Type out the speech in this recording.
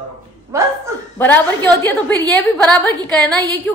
बस बराबर की होती है तो फिर ये भी बराबर की कहना, ये क्यों?